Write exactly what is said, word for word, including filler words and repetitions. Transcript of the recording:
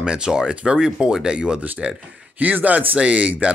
Are. It's very important that you understand. He's not saying that.